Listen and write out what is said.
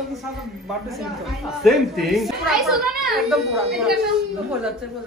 Same thing. একদম পুরা পুরা যাচ্ছে।